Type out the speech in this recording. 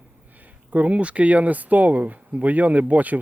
Кормушки я не ставив, бо я не бачив.